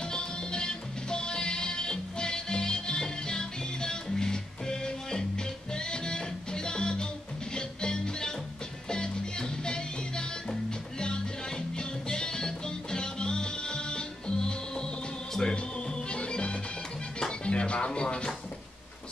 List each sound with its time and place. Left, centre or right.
0.0 s music: centre